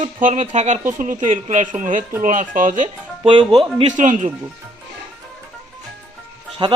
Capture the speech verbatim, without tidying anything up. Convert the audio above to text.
ফর্মে থাকার প্রচলিত ইলেকট্রোলাইট সমূহের তুলনায় সহজে প্রয়োগ ও মিশ্রণযোগ্য। সাধারণ।